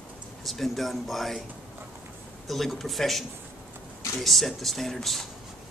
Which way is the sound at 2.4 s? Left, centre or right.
Centre.